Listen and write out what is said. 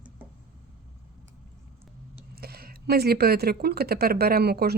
Ми зліпили три кульки, тепер беремо кожну.